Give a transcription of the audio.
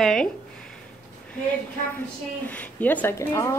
Okay. Here's your coffee machine. Yes, I get all.